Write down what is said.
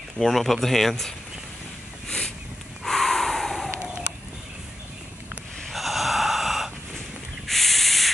Warm up of the hands.